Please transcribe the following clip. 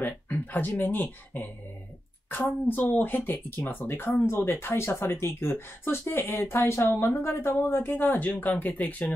はじめに、肝臓を経ていきますので、肝臓で代謝されていく。そして、代謝を免れたものだけが循環血液中に